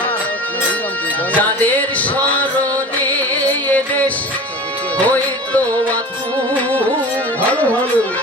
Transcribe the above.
যাদের স্মরণে এদেশ হইতো আকুল। ভালো ভালো।